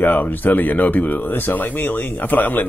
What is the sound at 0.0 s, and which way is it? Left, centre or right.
Speech, left.